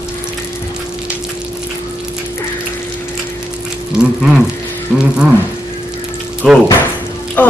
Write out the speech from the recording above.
Go.